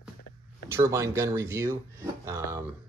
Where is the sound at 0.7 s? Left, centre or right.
Centre.